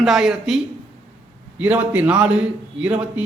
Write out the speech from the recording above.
2024.